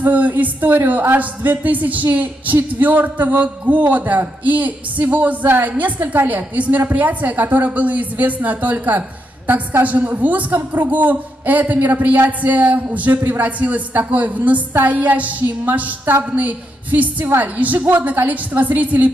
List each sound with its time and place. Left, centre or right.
0.0 s a woman's voice: right